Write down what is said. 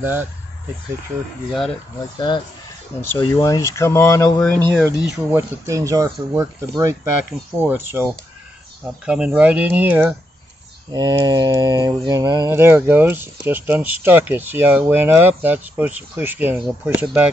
That, take a picture, you got it, like that. And so you want to just come on over in here. These were what the things are for work the brake back and forth. So I'm coming right in here, and we're gonna, there it goes, just unstuck it. See how it went up? That's supposed to push in. I'm gonna push it back.